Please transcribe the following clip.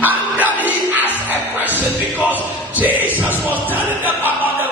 And then he asked a question because Jesus was telling them about the